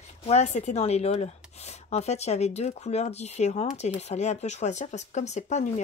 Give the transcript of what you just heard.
Ouais, c'était dans les LOL. En fait, il y avait deux couleurs différentes et il fallait un peu choisir parce que comme c'est pas numéro.